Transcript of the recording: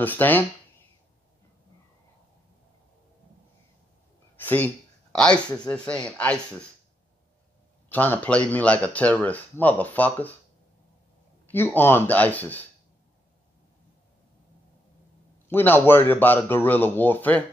Understand? See, ISIS is saying ISIS. Trying to play me like a terrorist. Motherfuckers. You armed ISIS. We're not worried about a guerrilla warfare.